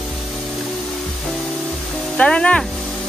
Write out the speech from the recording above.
Tara na!